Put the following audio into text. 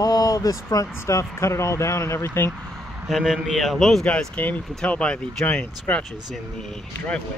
All this front stuff, cut it all down and everything. And then the Lowe's guys came. You can tell by the giant scratches in the driveway.